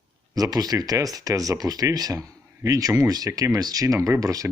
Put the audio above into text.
Запустив тест, тест запустився. Він чомусь якимось чином вибрав собі.